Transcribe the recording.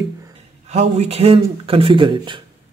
How we can configure it?